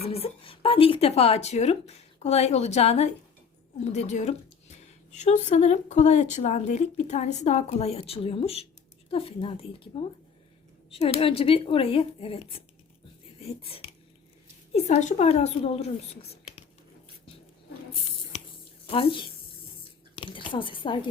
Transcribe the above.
Ben de ilk defa açıyorum. Kolay olacağını umut ediyorum. Şu sanırım kolay açılan delik. Bir tanesi daha kolay açılıyormuş. Şu da fena değil gibi ama. Şöyle önce bir orayı. Evet. Evet. İsa, şu bardağı su doldurur musun kızım? Ay. Enteresan sesler geliyor.